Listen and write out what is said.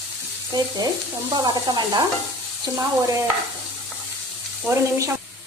சேர்த்து ரொம்ப வதக்க வேண்டாம், சும்மா ஒரு நிமிஷம்.